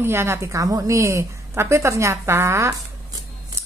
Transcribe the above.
Mengkhianati kamu nih. Tapi ternyata.